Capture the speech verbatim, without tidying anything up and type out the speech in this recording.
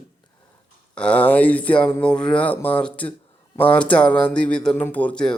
ആയിരത്തി അറുന്നൂറ് രൂപ മാർച്ച് മാർച്ച് ആറാം തീയതി വിതരണം പൂർത്തിയാകും.